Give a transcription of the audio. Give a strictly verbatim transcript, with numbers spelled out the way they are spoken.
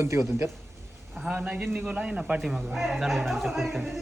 कोणती होतं त्यात? हा नाही, गिन्नी गोल आहे ना पाठीमागं जनावरांच्या पुरतं.